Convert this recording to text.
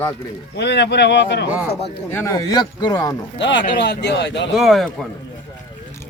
કાકડીને. ઓલીના પૂરા હો કરો. હા, એનો એક કરો આનો. દો એકોને.